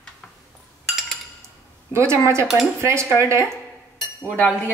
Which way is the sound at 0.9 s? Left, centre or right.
Centre.